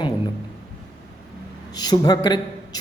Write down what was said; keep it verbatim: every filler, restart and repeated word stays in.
ஒன்று. சுபகிருத்.